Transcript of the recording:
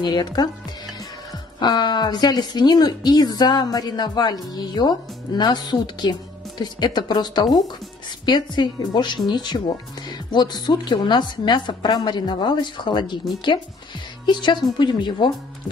Редко. Взяли свинину и замариновали ее на сутки. То есть это просто лук, специи и больше ничего. Вот сутки у нас мясо промариновалось в холодильнике. И сейчас мы будем его